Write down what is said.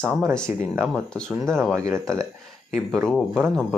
ಸಾಮರಸ್ಯದಿಂದ ಮತ್ತು ಸುಂದರವಾಗಿರುತ್ತದೆ. ಇಬ್ಬರು ಒಬ್ಬರನ್ನೊಬ್ಬರು.